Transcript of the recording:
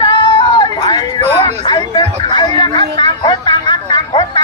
ไม่รู้ว่าใครเป็นใครนะครับ ต่างคนต่างอัด ต่างคนต่